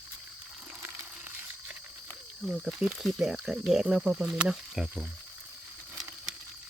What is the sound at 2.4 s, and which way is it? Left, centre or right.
Speech, centre.